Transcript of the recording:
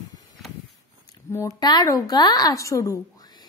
মোটা, রোগা আর সরু।